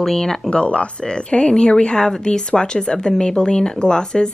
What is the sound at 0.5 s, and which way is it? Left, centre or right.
Speech, left.